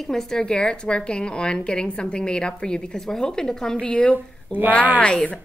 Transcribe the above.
Mr. Garrett's working on getting something made up for you because we're hoping to come to you live.